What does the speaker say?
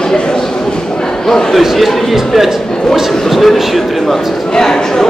Ну, то есть, если есть 5, 8, то следующие 13.